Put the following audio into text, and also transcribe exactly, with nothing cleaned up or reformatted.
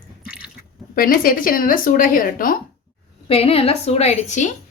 இப்போ எண்ணெய் சேர்த்து எண்ணெய் நல்லா சூடாகி வரட்டும். இப்போ எண்ணெய் நல்லா சூடாயிடுச்சு.